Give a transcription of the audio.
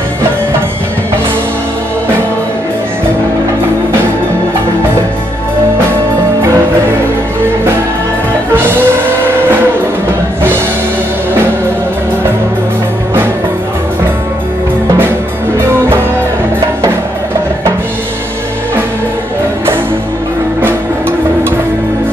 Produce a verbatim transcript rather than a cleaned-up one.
(no speech)